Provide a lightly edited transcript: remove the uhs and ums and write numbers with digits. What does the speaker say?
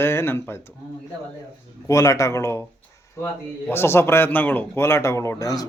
ನೆನಪಾಯ್ತು. ಕೋಲಾಟಗಳು, ಹೊಸ ಹೊಸ ಪ್ರಯತ್ನಗಳು, ಕೋಲಾಟಗಳು, ಡ್ಯಾನ್ಸ್.